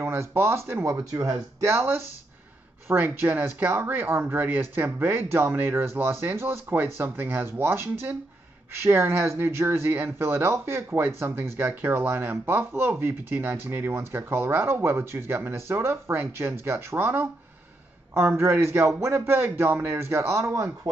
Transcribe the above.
Has Boston, Web2 has Dallas, Frank Jen has Calgary, Armed Ready has Tampa Bay, Dominator has Los Angeles, Quite Something has Washington, Sharon has New Jersey and Philadelphia, Quite Something's got Carolina and Buffalo, VPT 1981's got Colorado, Web2's got Minnesota, Frank Jen's got Toronto, Armed Ready's got Winnipeg, Dominator's got Ottawa, and